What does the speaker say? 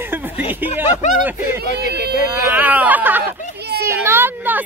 Fría, güey. Si no, no.